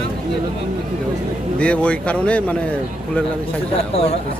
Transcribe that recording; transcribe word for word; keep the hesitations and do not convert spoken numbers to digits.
দিয়ে ওই কারণে মানে ফুলের গাড়ি সাইকেল।